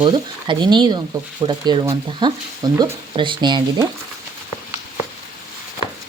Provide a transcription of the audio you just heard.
15 ಅಂಕ ಕೂಡ ಕೇಳುವಂತಹ ಒಂದು ಪ್ರಶ್ನೆಯಾಗಿದೆ.